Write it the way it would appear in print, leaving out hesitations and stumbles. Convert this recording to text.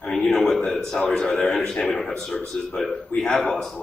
I mean, you know what the salaries are there. I understand we don't have services, but we have lost a